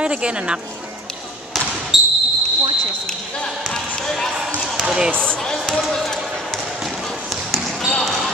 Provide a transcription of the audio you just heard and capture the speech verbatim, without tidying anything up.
It again, anak. Fortress in here. It is.